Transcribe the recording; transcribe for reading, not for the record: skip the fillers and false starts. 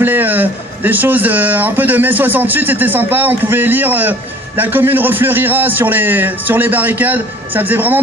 Des choses un peu de mai 68, c'était sympa, on pouvait lire la commune refleurira sur les barricades, ça faisait vraiment